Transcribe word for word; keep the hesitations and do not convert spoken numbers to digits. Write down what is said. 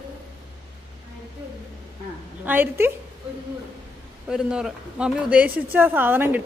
ആയിരത്തി ഒരുന്നൂറ്. മമ്മി ഉദ്ദേശിച്ച സാധനം കിട്ടി.